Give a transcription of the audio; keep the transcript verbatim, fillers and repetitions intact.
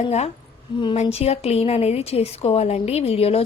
మంచిగా క్లీన్ అనేది చేసుకోవాలండి. వీడియోలో.